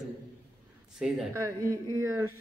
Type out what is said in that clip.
Say that. You are.